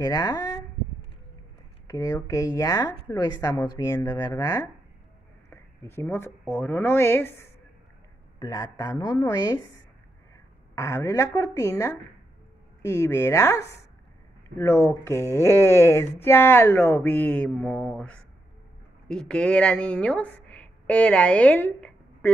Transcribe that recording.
¿Será? Creo que ya lo estamos viendo, ¿verdad? Dijimos, oro no es, plátano no es. Abre la cortina y verás lo que es. Ya lo vimos. ¿Y qué era, niños? Era el